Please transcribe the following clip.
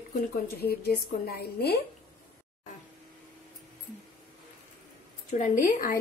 పెట్టుకుని కొంచెం హీట్ చేసుకోండి ఆయిల్ని. చూడండి, ఆయిల్.